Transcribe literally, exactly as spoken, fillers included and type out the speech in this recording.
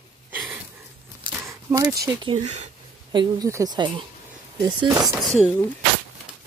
More chicken. Like you could say, this is two.